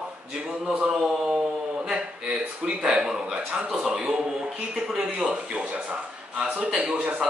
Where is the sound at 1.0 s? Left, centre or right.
Centre.